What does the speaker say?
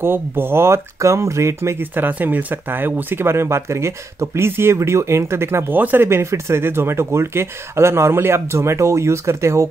बहुत कम रेट में किस तरह से मिल सकता है, उसी के बारे में बात करेंगे। तो प्लीज़ ये वीडियो एंड तक देखना। बहुत सारे बेनिफिट्स रहते हैं जोमेटो गोल्ड के। अगर नॉर्मली आप जोमेटो यूज़ करते हो,